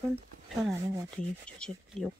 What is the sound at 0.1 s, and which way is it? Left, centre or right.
Speech, centre.